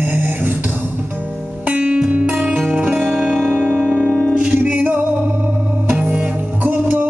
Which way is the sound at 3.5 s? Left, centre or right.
Right.